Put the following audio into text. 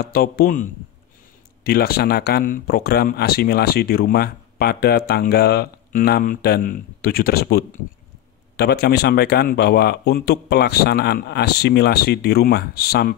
Ataupun dilaksanakan program asimilasi di rumah pada tanggal 6 dan 7 tersebut. Dapat kami sampaikan bahwa untuk pelaksanaan asimilasi di rumah